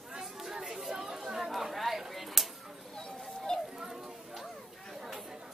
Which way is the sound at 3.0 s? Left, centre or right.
Left.